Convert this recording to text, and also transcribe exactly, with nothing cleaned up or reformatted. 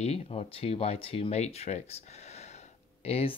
or two by two matrix is